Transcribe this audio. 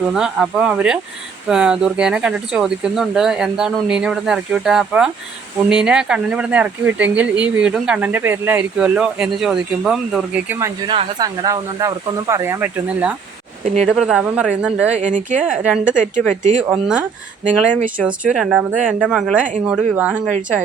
അപ്പോൾ അവർ ദുർഗേനെ കണ്ടിട്ട് ചോദിക്കുന്നുണ്ട്, എന്താണ് ഉണ്ണീനെ ഇവിടെ നിന്ന് ഇറക്കി വിട്ടത്? അപ്പോൾ ഉണ്ണീനെ കണ്ണൻ ഇവിടെ നിന്ന് ഇറക്കി വിട്ടെങ്കിൽ ഈ വീടും കണ്ണന്റെ പേരിലായിരിക്കുമല്ലോ എന്ന് ചോദിക്കുമ്പം ദുർഗയ്ക്കും മഞ്ജുവിനും ആകെ സങ്കടമാവുന്നുണ്ട്. അവർക്കൊന്നും പറയാൻ പറ്റുന്നില്ല. പിന്നീട് പ്രതാപൻ പറയുന്നുണ്ട്, എനിക്ക് രണ്ട് തെറ്റ് പറ്റി. ഒന്ന്, നിങ്ങളെ വിശ്വസിച്ചു. രണ്ടാമത്, എന്റെ മകളെ ഇങ്ങോട്ട് വിവാഹം കഴിച്ച്.